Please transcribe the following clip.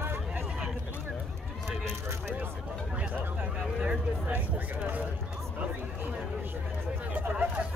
I think I could lure Coop to more games if I just bring a hot dog out there, right?